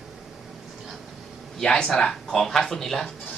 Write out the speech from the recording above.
ย้ายสระของฮัรฟุนอิลละ